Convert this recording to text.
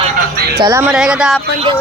चला मग डायरेक्ट आता आपण.